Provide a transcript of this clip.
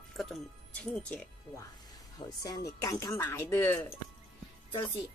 嗰種清潔，哇，好像你剛剛買的，就是。